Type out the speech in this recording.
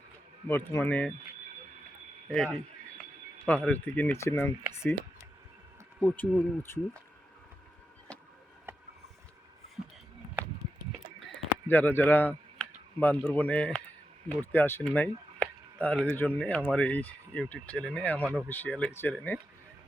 বর্তমানে এই পাহাড়ের থেকে নিচে নামতেছি, প্রচুর উঁচু। যারা যারা বান্দরবনে ঘুরতে আসেন নাই তাদের জন্যে আমার এই ইউটিউব চ্যানেলে, আমার অফিসিয়াল এই চ্যানেলে।